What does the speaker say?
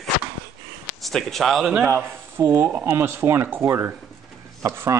Stick a child in there. About 4, almost 4.25 up front.